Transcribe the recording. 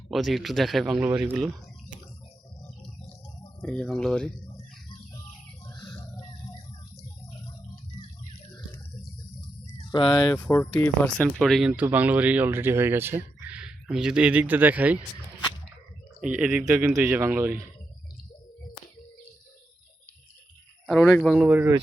ওদিকে একটু দেখাই বাংলো বাড়িগুলো। এই যে বাংলো বাড়ি, প্রায় 40% ফ্লোরই কিন্তু বাংলো বাড়ি অলরেডি হয়ে গেছে। আমি যদি এদিক দিয়ে দেখাই, এই এদিক দিয়ে কিন্তু এই যে বাংলো বাড়ি, আর অনেক বাংলো বাড়ি রয়েছে।